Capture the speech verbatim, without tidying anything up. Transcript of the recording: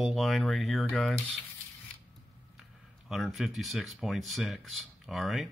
Line right here, guys, one hundred fifty-six point six. All right.